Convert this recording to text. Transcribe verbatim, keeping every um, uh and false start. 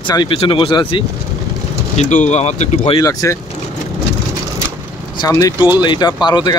আমি পেছনে বসে আছি, কিন্তু আমার তো একটু ভয়ই লাগছে। সামনেই টোল, এইটা পার হতে।